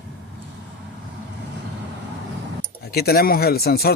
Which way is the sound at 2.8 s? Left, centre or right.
Left.